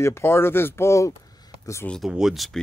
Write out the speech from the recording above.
Be a part of this boat. This was the Woodspeed.